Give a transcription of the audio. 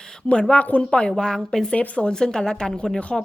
เหมือนว่าคุณปล่อยวางเป็น safe zone ซึ่งกันและกันคนในครอบ